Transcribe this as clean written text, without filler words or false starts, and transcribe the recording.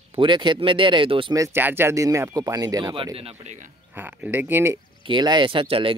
पूरे खेत में दे रहे हो तो उसमें 4-4 दिन में आपको पानी देना पड़ेगा। हाँ, लेकिन केला ऐसा चलेगा।